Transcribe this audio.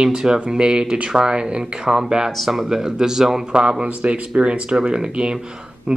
To have made to try and combat some of the zone problems they experienced earlier in the game.